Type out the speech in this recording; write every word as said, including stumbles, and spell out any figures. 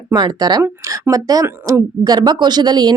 ಮಾಡ್ತಾರೆ. ಮತ್ತು ಗರ್ಭಕೋಶದಲ್ಲಿ.